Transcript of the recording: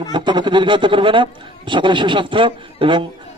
বক্তব্যকে দীর্ঘায়িত করবো না। সকলের সুস্বাস্থ্য এবং।